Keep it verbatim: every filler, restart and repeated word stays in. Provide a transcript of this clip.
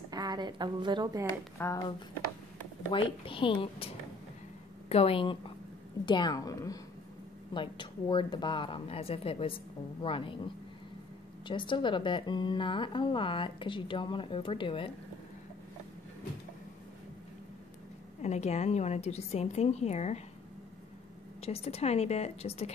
Added a little bit of white paint going down, like toward the bottom, as if it was running. Just a little bit, not a lot, because you don't want to overdo it. And again, you want to do the same thing here. Just a tiny bit, just to